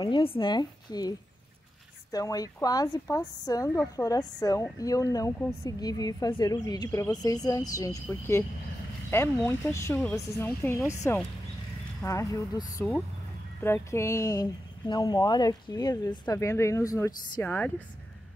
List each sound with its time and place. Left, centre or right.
0.0 s a woman's voice: left
2.1 s speech: centre
12.0 s speech: centre